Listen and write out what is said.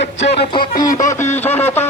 রাজ্যের প্রতিবাদী জনতা।